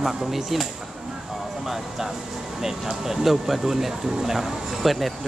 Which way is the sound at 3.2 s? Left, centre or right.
Centre.